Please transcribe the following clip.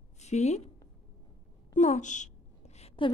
في 12. طيب.